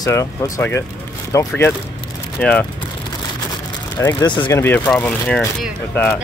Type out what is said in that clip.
So, looks like it. Don't forget, yeah. I think this is going to be a problem here with that.